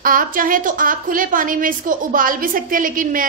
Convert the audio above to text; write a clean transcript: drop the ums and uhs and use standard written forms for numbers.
आप चाहें तो आप खुले पानी में इसको उबाल भी सकते हैं, लेकिन मैं